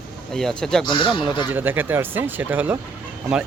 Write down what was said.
এই আচ্ছা যাক বন্ধুরা, মূলত যেটা দেখাতে আসছি সেটা হলো আমার।